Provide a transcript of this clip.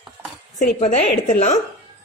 சரி, இப்போ அதை எடுத்துடலாம்.